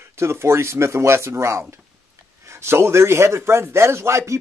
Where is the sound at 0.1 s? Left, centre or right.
Right.